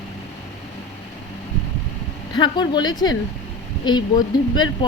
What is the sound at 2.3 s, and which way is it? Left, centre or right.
Speech, centre.